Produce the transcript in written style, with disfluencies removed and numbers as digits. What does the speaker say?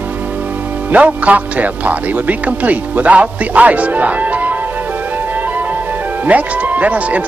No cocktail party would be complete without the ice plant. Next, let us introduce